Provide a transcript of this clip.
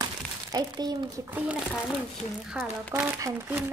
ไอติมคิตตี้นะคะ1ชิ้นค่ะ แล้วก็แพนกวิน